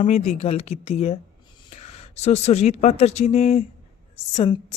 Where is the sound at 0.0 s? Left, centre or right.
Left.